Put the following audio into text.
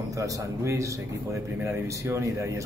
Contra el San Luis, equipo de primera división, y de ahí es